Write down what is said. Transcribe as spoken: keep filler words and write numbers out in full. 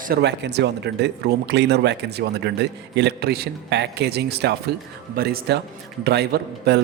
Vacancy വന്നിട്ടുണ്ട്. Room cleaner vacancy വന്നിട്ടുണ്ട്. Electrician, packaging staff, barista, driver, bell.